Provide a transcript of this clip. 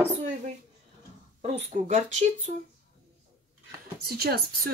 соевый, русскую горчицу. Сейчас все